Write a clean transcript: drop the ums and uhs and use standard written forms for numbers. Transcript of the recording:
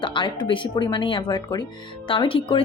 তো আরেকটু বেশি পরিমাণেই অ্যাভয়েড করি। তো আমি ঠিক করে।